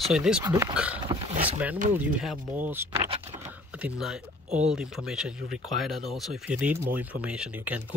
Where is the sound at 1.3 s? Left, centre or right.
Centre.